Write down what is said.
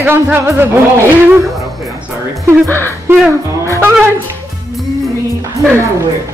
On top of the bouquet. Oh, okay, I'm sorry. Yeah. I'm like, I don't know where.